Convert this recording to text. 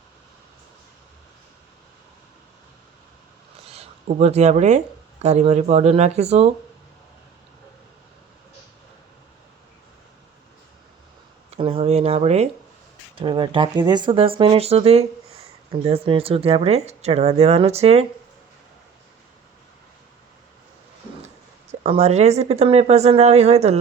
ઉપરથી આપણે કાળી મરી પાવડર નાખીશું. અને હવે એને આપણે થોડી વાર ઢાંકી દઈશું 10 મિનિટ સુધી. 10 મિનિટ સુધી આપણે ચડવા દેવાનું છે. અમારી રેસીપી તમને પસંદ આવી હોય તો